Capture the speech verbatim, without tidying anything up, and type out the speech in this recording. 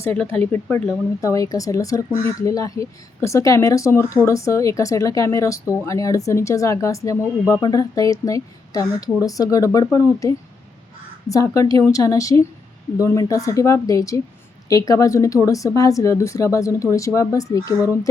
साईडला थालीपीठ पडलं म्हणून मी तवा एका साईडला सरकून घेतलेला आहे. कसं कॅमेरासमोर थोडंसं एका साईडला कॅमेरा असतो आणि अडचणीच्या जागा असल्यामुळे उभा पण राहता येत नाही, त्यामुळे थोडंसं गडबड पण होते. झाकण ठेवून छान अशी दोन मिनटासाठी वाफ द्यायची. एका बाजूने थोडंसं भाजलं, दुसऱ्या बाजूने थोडीशी वाफ बसली की वरून.